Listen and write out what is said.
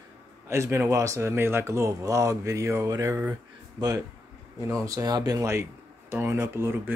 It's been a while since I made like a little vlog video or whatever, but you know what I'm saying? I've been like throwing up a little bit.